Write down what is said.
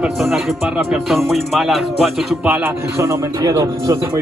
Personas que para rapear son muy malas, guacho chupala, yo no me enriedo, yo sé muy